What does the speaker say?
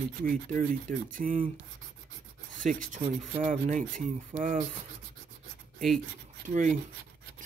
3, 30, 13, 6, 25, 19, 5, 8, 3.